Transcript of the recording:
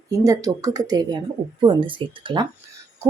இந்த தொக்குக்கு தேவையான உப்பு வந்து சேர்த்துக்கலாம்.